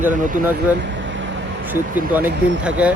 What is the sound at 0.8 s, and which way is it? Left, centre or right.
Vehicle, right.